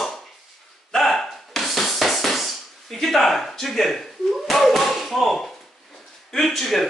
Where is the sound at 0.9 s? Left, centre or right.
Centre.